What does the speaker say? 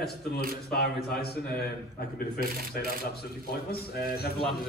Yes, done a little bit of sparring with Tyson. I can be the first one to say that was absolutely pointless. Never landed.